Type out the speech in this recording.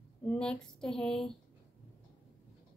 Next है।